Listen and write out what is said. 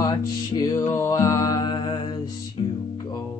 Watch you as you go.